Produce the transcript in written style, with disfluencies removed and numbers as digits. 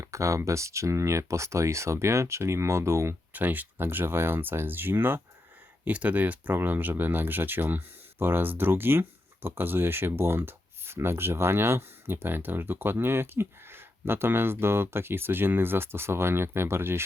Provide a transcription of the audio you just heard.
Bezczynnie postoi sobie, czyli moduł, część nagrzewająca jest zimna i wtedy jest problem, żeby nagrzać ją po raz drugi. Pokazuje się błąd nagrzewania, nie pamiętam już dokładnie jaki. Natomiast do takich codziennych zastosowań jak najbardziej.